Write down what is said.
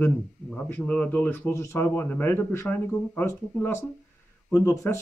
Dann habe ich mir natürlich vorsichtshalber eine Meldebescheinigung ausdrucken lassen und dort